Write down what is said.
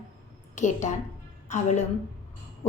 கேட்டான். அவளும்.